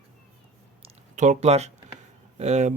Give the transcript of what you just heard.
Torklar.